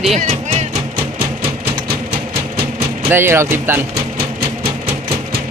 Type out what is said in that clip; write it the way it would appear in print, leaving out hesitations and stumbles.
ดี ได้เยอะเรา 10 ตัน